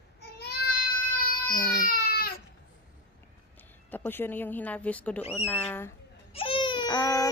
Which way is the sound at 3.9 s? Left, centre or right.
Centre.